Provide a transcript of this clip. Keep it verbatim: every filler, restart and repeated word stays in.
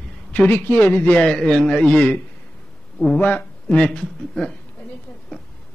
ചുരുക്കി എഴുതിയ ഈ ഉപ.